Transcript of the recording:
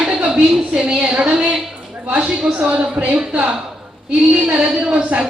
ಕರ್ನಾಟಕ ಭೀಮ್ ಸೇನೆಯ ಎರಡನೇ ವಾರ್ಷಿಕೋತ್ಸವದ ಪ್ರಯುಕ್ತ ಇಲ್ಲಿ ನಡೆದಿರುವ.